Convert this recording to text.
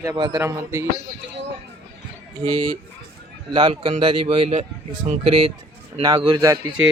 त्या बाजारामध्ये हे लाल कंधारी बैल, हे संकरित नागूर जातीचे.